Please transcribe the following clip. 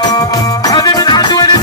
هذه من عند وليد.